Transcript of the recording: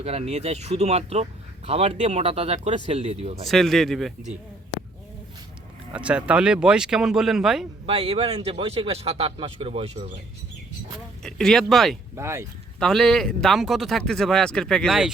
নিয়ে যায় শুধুমাত্র খাবার দিয়ে মোটা তাজা করে সেল দিয়ে দিবে ভাই। সেল দিয়ে দিবে। জি। আচ্ছা, তাহলে বয়স কেমন বললেন ভাই? ভাই এবার যে বয়স এগুলো 7-8 মাস করে বয়স হবে ভাই। রিয়াদ ভাই, ভাই তাহলে দাম কত থাকতেছে ভাই আজকের প্যাকেজে? ভাই।